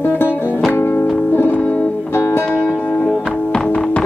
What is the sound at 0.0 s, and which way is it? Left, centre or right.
Music, left.